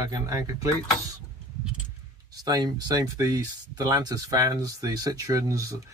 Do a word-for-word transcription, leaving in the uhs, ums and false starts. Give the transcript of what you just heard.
Anchor cleats. Same, same for the Stellantis fans, the Citroens.